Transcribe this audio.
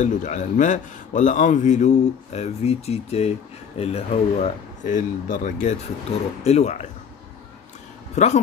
التزلج على الماء، ولا en vélo VTT اللي هو الدراجات في الطرق الوعرة. في رقم.